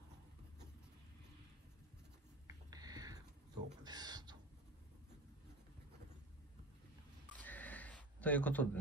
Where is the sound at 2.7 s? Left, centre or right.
Centre.